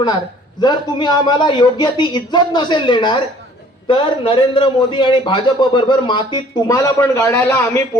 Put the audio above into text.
होणार. जर तुम्ही आम्हाला योग्य ती इज्जत नसेल देणार, तर नरेंद्र मोदी आणि भाजप बरोबर मातीत तुम्हाला पण गाडायला आम्ही.